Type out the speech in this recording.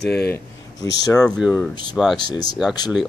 The reservoir box is actually